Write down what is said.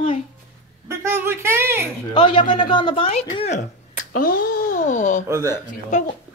Why? Because we can. Oh, you're going to go on the bike? Yeah. Oh. What's that? But